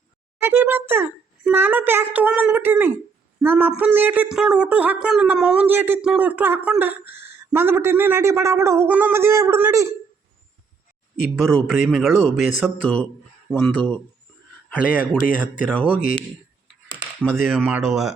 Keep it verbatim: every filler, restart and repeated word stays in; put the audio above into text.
ನಡಿ ಮತ್ತ, ನಾನು ಬ್ಯಾಗ್ ತೊಗೊಂಬಂದ್ಬಿಟ್ಟಿನಿ. ನಮ್ಮ ಅಪ್ಪಂದು ಏಟಿತ್ತು ನೋಡು ಒಟ್ಟು ಹಾಕ್ಕೊಂಡು, ನಮ್ಮ ಅವ್ವಂದು ಏಟಿತ್ತು ನೋಡು ಅಷ್ಟು ಹಾಕ್ಕೊಂಡು ಬಂದ್ಬಿಟ್ಟಿನಿ. ನಡಿ, ಬಡ ಬಡ ಹೋಗುನು, ಮದುವೆ ಬಿಡು ನಡಿ. ಇಬ್ಬರು ಪ್ರೇಮಿಗಳು ಬೇಸತ್ತು ಒಂದು ಹಳೆಯ ಗುಡಿಯ ಹತ್ತಿರ ಹೋಗಿ ಮದುವೆ ಮಾಡುವ.